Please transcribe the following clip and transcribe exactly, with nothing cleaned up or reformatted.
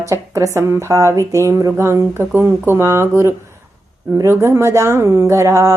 चक्रसम्भाविते मृगाङ्ककुङ्कुमागुरु मृगमदाङ्गरा।